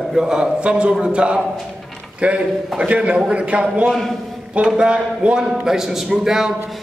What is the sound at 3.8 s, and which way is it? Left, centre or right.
Speech, centre.